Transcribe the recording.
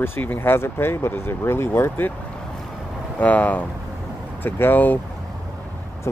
Receiving hazard pay, but is it really worth it to go to